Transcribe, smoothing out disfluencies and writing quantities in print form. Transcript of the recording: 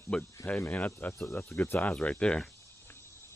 But hey, man, that's a good size right there.